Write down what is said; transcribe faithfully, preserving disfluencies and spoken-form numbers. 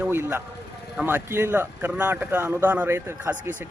ಇಲ್ಲ. ನಮ್ಮ ಅಖಿಲ ಕರ್ನಾಟಕ ಅನುದಾನ ರಹಿತ ಖಾಸಗಿ.